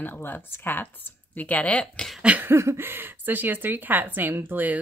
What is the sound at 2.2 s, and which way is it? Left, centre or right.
Speech, right.